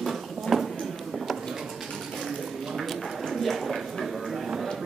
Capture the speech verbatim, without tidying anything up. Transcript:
Yeah.